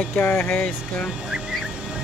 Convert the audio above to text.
क्या है इसका।